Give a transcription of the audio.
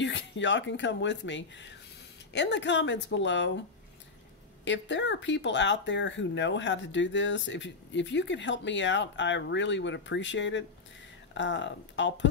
Y'all can come with me. In the comments below, if there are people out there who know how to do this, if you could help me out, I really would appreciate it. I'll put